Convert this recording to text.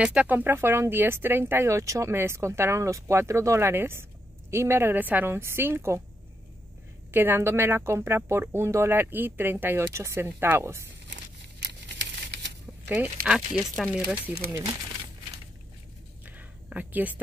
Esta compra fueron 10.38, me descontaron los 4 dólares y me regresaron 5, quedándome la compra por $1.38. Ok, aquí está mi recibo, miren. Aquí está.